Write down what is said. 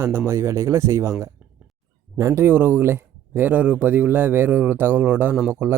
அந்த மாதிரி வேலைகளை செய்வாங்க. நன்றி உறவுகளே. வேறொரு பதிவில் வேறொரு தகவலோட நம்ம கொல்ல.